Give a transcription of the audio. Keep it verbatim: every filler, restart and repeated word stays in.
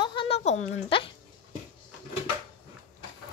하나가 없는데?